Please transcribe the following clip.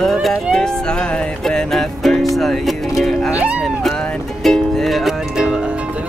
Love at first sight. When I first saw you, your eyes met mine. There are no other.